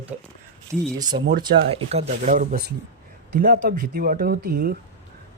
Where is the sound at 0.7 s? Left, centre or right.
Centre.